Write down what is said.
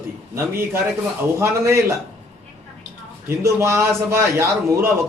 ನಮ್ಗೆ ಈ ಕಾರ್ಯಕ್ರಮ ಆಹ್ವಾನನೇ ಇಲ್ಲ. ಹಿಂದೂ ಮಹಾಸಭಾ ಯಾರು ಮೂಲ.